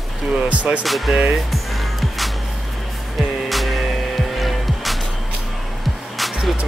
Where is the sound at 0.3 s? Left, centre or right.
Right.